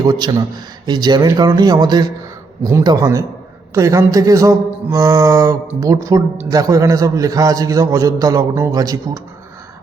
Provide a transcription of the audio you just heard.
এগোচ্ছে না। এই জ্যামের কারণেই আমাদের ঘুমটা ভাঙে। তো এখান থেকে সব বোর্ড ফোর্ড দেখো, এখানে সব লেখা আছে কি সব অযোধ্যা, লখনৌ, গাজীপুর।